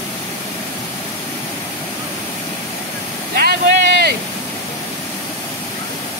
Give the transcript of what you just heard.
¡Ya, güey!